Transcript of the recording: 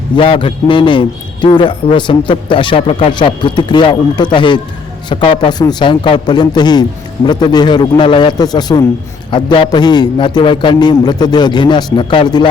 या घटनेने तीव्र व संतप्त अशा प्रकारच्या प्रतिक्रिया उमटत आहेत. सकाळपासून सायंकाळपर्यंतही मृतदेह रुग्णालयातच असून अद्यापही नातेवाईकांनी मृतदेह घेण्यास नकार दिला.